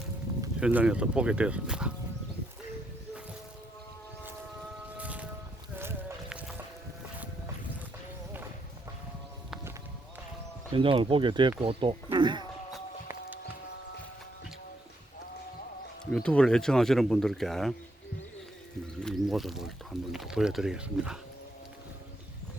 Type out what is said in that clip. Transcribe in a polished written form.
현장에서 보게 되었습니다. 현장을 보게 됐고 또 유튜브를 애청하시는 분들께 이 모습을 또 한번 또 보여드리겠습니다.